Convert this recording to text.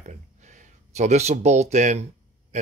So this will bolt in.